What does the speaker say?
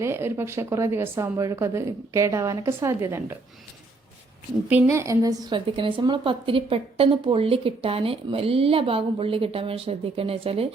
ഒരു പക്ഷേ കുറേ ദിവസമാകുമ്പോഴേക്കും അത് കേടാവാനൊക്കെ സാധ്യതയുണ്ട്. പിന്നെ എന്താ ശ്രദ്ധിക്കണമെന്ന് വെച്ചാൽ നമ്മൾ പത്തിരി പെട്ടെന്ന് പൊള്ളി കിട്ടാൻ, എല്ലാ ഭാഗവും പൊള്ളി കിട്ടാൻ വേണ്ടി ശ്രദ്ധിക്കണമെന്ന് വെച്ചാൽ.